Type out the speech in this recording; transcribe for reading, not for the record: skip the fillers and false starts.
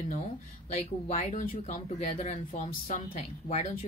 Like, why don't you come together and form something? Why don't you